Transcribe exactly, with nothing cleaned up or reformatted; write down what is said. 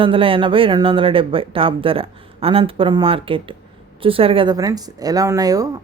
వందల ఎనభై రెండు వందల డెబ్బై టాప్ ధర అనంతపురం మార్కెట్. చూసారు కదా ఫ్రెండ్స్, ఎలా ఉన్నాయో.